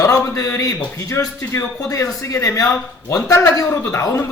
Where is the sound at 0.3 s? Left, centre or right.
Left.